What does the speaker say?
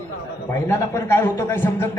बैलाला पण काय होतं काय समजत नाही.